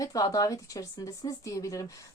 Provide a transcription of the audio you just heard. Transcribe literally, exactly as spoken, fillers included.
Ve adavet içerisindesiniz diyebilirim.